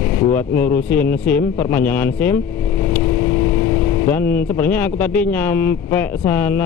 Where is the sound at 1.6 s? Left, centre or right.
Centre.